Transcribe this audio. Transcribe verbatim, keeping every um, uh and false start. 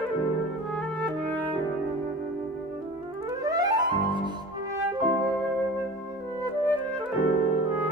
(no speech)